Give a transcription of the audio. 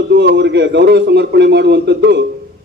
ಅವರಿಗೆ ಗೌರವ ಸಮರ್ಪಣೆ ಮಾಡುವಂಥದ್ದು.